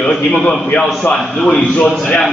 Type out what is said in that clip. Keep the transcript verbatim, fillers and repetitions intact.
有的题目根本不要算，如果你说质量。